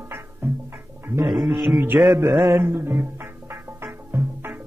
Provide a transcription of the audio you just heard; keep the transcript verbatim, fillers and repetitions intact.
ماهيش جابها.